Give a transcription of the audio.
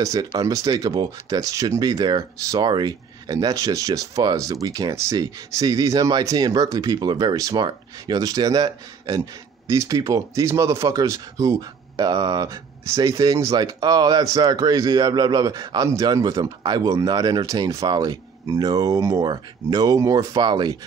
Unmistakable. That shouldn't be there. Sorry. And that's just fuzz that we can't see. See, these MIT and Berkeley people are very smart. You understand that? And these people, these motherfuckers who say things like, oh, that's crazy, blah, blah, blah. I'm done with them. I will not entertain folly. No more. No more folly.